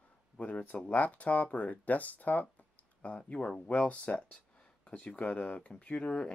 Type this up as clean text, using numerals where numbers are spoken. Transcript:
Whether it's a laptop or a desktop, you are well set because you've got a computer.